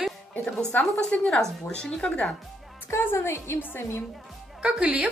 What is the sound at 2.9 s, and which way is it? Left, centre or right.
A woman's voice, left.